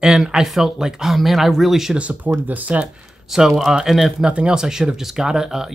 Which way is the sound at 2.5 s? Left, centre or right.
Right.